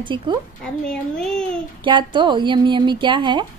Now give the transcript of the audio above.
चीकू? Yummy yummy. क्या तो yummy yummy क्या है?